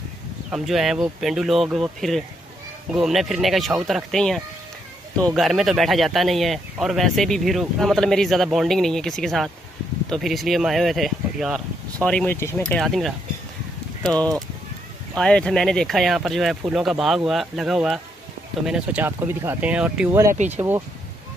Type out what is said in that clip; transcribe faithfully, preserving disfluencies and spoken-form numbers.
हम जो हैं वो पेंडू लोग, वो फिर घूमने फिरने का शौक़ तो रखते ही हैं, तो घर में तो बैठा जाता नहीं है। और वैसे भी फिर मतलब मेरी ज़्यादा बॉन्डिंग नहीं है किसी के साथ, तो फिर इसलिए हम आए हुए थे। यार सॉरी, मुझे चश्मे का याद नहीं रहा। तो आए हुए थे, मैंने देखा यहाँ पर जो है फूलों का बाग हुआ लगा हुआ, तो मैंने सोचा आपको भी दिखाते हैं। और ट्यूबवेल है पीछे वो।